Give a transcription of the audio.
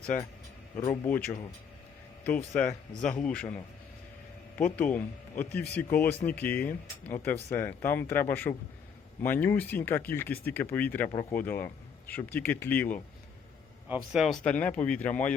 Це робочого. То все заглушено. Потім оті всі колосники, оте все, там треба, щоб манюсінька кількість тільки повітря проходила, щоб тільки тліло. А все остальне повітря має.